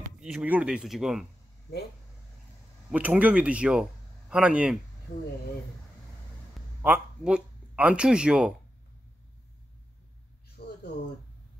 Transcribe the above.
지금 이걸로 돼 있어 지금. 네? 뭐 종교 믿으시오? 하나님. 교회. 아, 뭐 안 추우시오? 추워도.